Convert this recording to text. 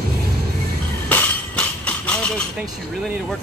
If you're one of those who thinks you really need to work